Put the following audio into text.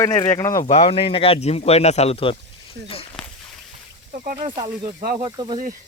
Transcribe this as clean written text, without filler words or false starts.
ને રેકણોનો ભાવ નહીં ને કે આ જીમ કોઈ ના ચાલુ થોત. તો કોટન ચાલુ છે, ભાવ હોત તો પછી.